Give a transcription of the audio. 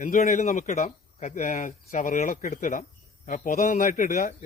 എന്ത് വേണേലും നമുക്കിടാം. ചവറുകളൊക്കെ എടുത്തിടാം. പൊത നന്നായിട്ട് ഇടുക.